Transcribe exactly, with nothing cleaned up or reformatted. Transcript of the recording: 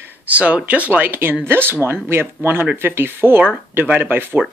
So just like in this one, we have one hundred fifty-four divided by fourteen.